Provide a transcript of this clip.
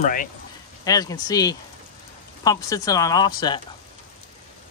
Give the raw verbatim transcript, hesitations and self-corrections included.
Right. As you can see, pump sits in on offset.